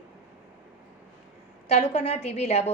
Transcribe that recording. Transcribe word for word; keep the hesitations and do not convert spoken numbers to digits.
તાલુકાના ટીબી લેબો.